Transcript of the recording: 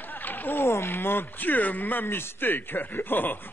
Oh, mon Dieu, my mistake. Oh,